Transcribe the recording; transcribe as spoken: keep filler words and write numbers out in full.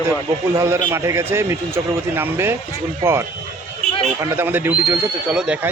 বকুল হালদারের মাঠে গেছে, মিঠুন চক্রবর্তী নামবে কিছুক্ষণ পর। তো ওখানটাতে আমাদের ডিউটি চলছে, তো চলো দেখাই।